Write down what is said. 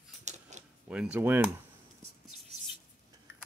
Win's a win.